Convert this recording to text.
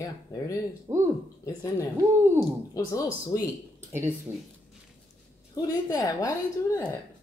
Yeah, there it is. Ooh. It's in there. Ooh. It was a little sweet. It is sweet. Who did that? Why did they do that?